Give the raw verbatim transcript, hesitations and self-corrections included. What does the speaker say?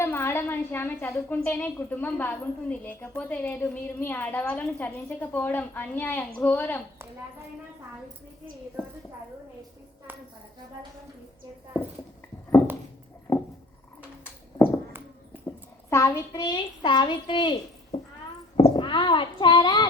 ఆడ మనిషి, ఆమె చదువుకుంటేనే కుటుంబం బాగుంటుంది, లేకపోతే లేదు. మీరు మీ ఆడవాళ్ళను చదివించకపోవడం అన్యాయం, ఘోరం. ఎలాగైనా సావిత్రికి ఈరోజు చదువు నేర్పిస్తాను. పలక బలపం తీసుకెళ్తాను. సావిత్రి, సావిత్రి. ఆ, వచ్చారా?